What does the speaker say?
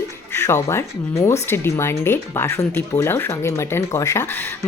সবার most demanded বাসন্তী পোলাও, সঙ্গে mutton কষা।